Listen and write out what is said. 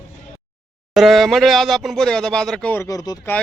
तर मंडळी, आज आपण बोधेगावचा बाजार कव्हर करतो. काय?